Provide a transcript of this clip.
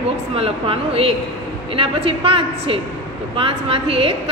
બોક્સમાં લખવાનું 1. એના પછી 5 છે, તો 5માંથી 1.